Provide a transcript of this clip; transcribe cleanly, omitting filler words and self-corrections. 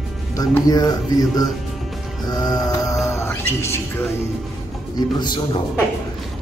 Da minha vida artística e profissional.